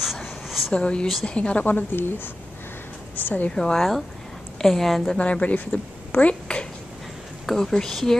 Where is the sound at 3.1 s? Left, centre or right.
Left.